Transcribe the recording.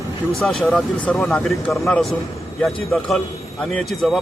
तिवसा शहरातील सर्व नागरिक करणार असून याची दखल आणि याची जबाब.